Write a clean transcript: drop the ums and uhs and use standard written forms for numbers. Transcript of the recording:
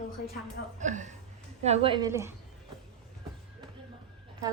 G'a g'awˆ e ve le.